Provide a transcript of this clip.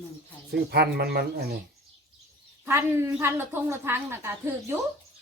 ซื้อพันธุ์มันอันนี้ พันละทงละทังน่ะก็ถืออยู่